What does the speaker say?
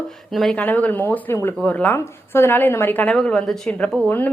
இந்த மாதிரி கனவுகள் மோஸ்ட்லி உங்களுக்கு வரலாம். ஸோ அதனால் இந்த மாதிரி கனவுகள் வந்துச்சுன்றப்போ ஒன்றுமே.